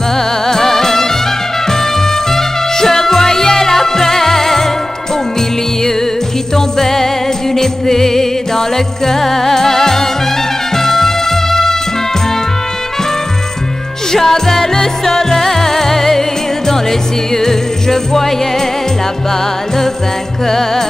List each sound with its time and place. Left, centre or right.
0.1 s music: centre
6.5 s music: centre
14.1 s music: centre
20.4 s music: centre